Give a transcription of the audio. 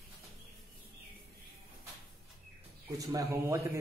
कुछ मैं होमवर्क।